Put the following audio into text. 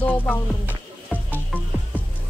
2 pound.